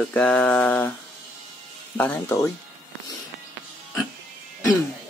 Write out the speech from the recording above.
Được 3 tháng tuổi.